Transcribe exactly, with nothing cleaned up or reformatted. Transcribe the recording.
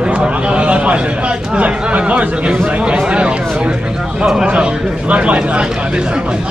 That's why I said that. Because like my car is against like I sit there all the time. So, so that's why I, I made that play.